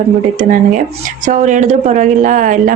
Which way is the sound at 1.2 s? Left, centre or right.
Right.